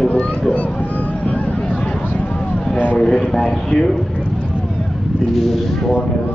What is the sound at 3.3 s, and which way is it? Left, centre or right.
Speech, centre.